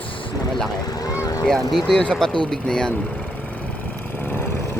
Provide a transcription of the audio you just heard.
Na malaki. Ayan, dito yun sa patubig na yan.